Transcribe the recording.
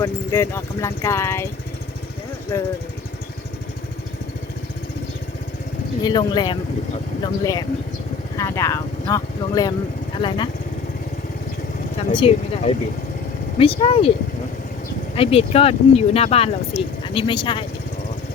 คนเดินออกกำลังกาย เยอะเลย นี่โรงแรม โรงแรม ห้าดาวเนาะโรงแรมอะไรนะ จำชื่อไม่ได้ ไอบิด ไม่ใช่ ไอบิดก็อยู่หน้าบ้านเราสิ อันนี้ไม่ใช่ อ๋อ